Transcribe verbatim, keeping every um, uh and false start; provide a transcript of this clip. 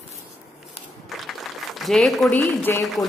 Jayakodi Jayakodi.